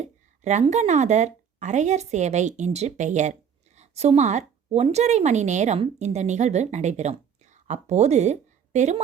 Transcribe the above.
ரங்கநாதர் அரையர் சேவை என்று பெயர். சுமார் 1.5 மணி நேரம் இந்த நிகழ்வு நடைபெறும். அப்போது.